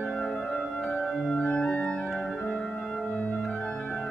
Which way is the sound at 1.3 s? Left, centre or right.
Left.